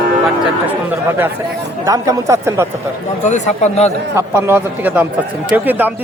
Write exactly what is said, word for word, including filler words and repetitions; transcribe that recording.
বাচ্চাটা সুন্দরভাবে আছে। দাম কেমন চাচ্ছেন বাচ্চাটার? দাম চাচ্ছি ছাপ্পান্ন হাজার। ছাপ্পান্ন হাজার টাকা দাম চাচ্ছেন। কেউ কি দাম?